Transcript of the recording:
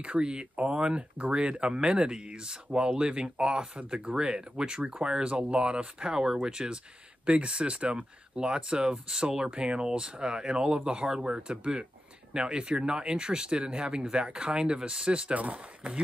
Create on-grid amenities while living off the grid, which requires a lot of power, which is big system, lots of solar panels, and all of the hardware to boot. Now, if you're not interested in having that kind of a system, you